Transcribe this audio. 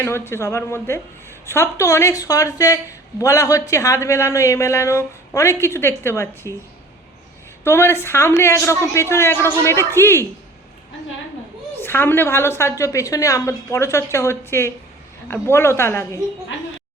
হচ্ছে সবার মধ্যে? সব তো অনেক সর্ষে বলা হচ্ছে, হাত মেলানো, এ মেলানো, অনেক কিছু দেখতে পাচ্ছি। তোমার সামনে একরকম, পেছনে একরকম, এটা কি? সামনে ভালো সাহায্য, পেছনে আমার পরচর্চা হচ্ছে। আর বলো তা লাগে।